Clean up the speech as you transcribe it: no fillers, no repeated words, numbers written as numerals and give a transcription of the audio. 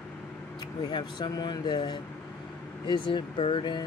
We have someone that isn't burdened.